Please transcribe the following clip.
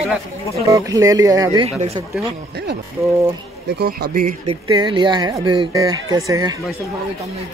तो ले लिया है अभी, देख सकते हो। तो देखो अभी देखते हैं, लिया है अभी कैसे है।